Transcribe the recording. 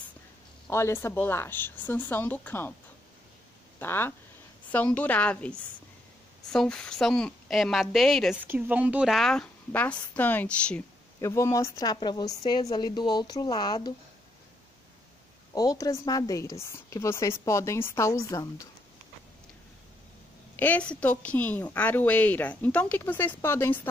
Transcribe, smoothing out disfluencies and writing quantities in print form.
Olha essa bolacha, Sansão do Campo, tá? São duráveis. São madeiras que vão durar bastante. Eu vou mostrar pra vocês ali do outro lado outras madeiras que vocês podem estar usando. Esse toquinho, aroeira. Então, o que que vocês podem estar